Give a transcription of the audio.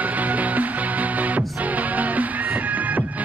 So much.